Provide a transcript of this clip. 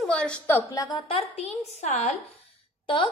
वर्ष तक, लगातार 3 साल तक।